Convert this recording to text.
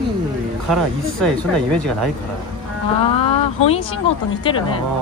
から一切そんなイメージがないから。ああ、本因信号と似てるね。